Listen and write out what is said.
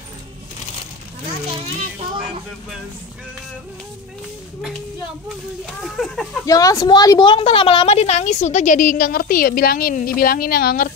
Jangan semua dibolong, ntar lama-lama dia nangis, ntar jadi nggak ngerti, dibilangin yang nggak ngerti.